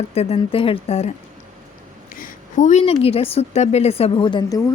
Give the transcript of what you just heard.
ಆಗ್ತದಂತ ಹೇಳ್ತಾರೆ. ಹೂವಿನ ಗಿಡ ಸುತ್ತ ಬೆಳೆಸಬಹುದಂತೆ.